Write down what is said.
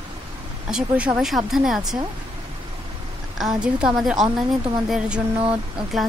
আশা করি সবাই সাবধানে আছো। যেহেতু আমাদের অনলাইনে তোমাদের জন্য ক্লাস।